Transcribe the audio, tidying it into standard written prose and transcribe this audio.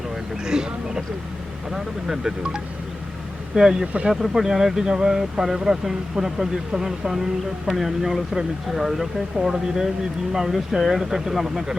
വേണ്ടി മുഴുവൻ നടക്കും. അതാണ് പിന്നെ എന്റെ ജോലി. ഈ അയ്യപ്പ ക്ഷേത്രം പണിയാനായിട്ട് ഞങ്ങൾ പല പ്രാവശ്യം പുനഃപ്രതിഷ്ഠ നടത്താനും പണിയാനും ഞങ്ങൾ ശ്രമിച്ചു. അതിലൊക്കെ കോടതിയിലെ വിധിയും അവർ സ്റ്റേ എടുത്തിട്ട് നടന്നിട്ടില്ല.